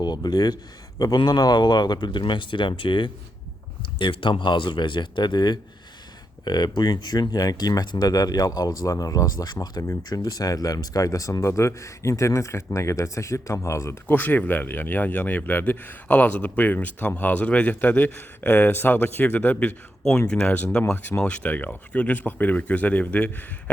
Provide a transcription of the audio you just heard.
Ola bilir. Və bundan əlavə olaraq da bildirmək istəyirəm ki, ev tam hazır vəziyyətdədir. Bugünkü gün, yəni qiymətində də real alıcılarla razılaşmaq da mümkündür. Sənədlərimiz qaydasındadır. İnternet xəttinə qədər çəkilib tam hazırdır. Qoşu evlərdir, yəni yan-yana evlərdir. Hal-hazırda bu evimiz tam hazır vəziyyətdədir. Sağdakı evdə də bir 10 gün ərzində maksimal işlər qalıb. Gördüyünüz bax belə bir gözəl evdir.